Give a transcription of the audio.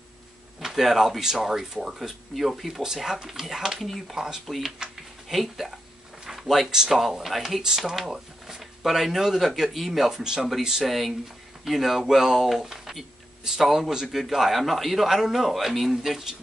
that I'll be sorry for, because, you know, people say, how can you possibly hate that? Like Stalin. I hate Stalin. But I know that I'll get email from somebody saying, you know, well, Stalin was a good guy. I'm not, you know, I don't know. I mean,